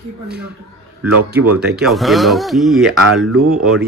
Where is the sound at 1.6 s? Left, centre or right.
Centre.